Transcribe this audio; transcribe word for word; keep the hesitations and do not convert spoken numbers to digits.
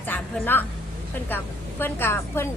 จารย์เพิ่นเนาะเพิ่นกับเพิ่นกับเพิ่น.